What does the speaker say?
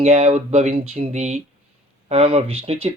ఉద్భవించింది. ఆమె విష్ణు.